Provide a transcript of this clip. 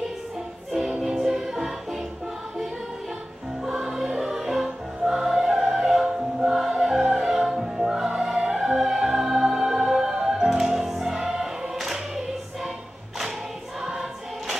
Singing to the King, hallelujah, hallelujah, hallelujah, hallelujah, hallelujah.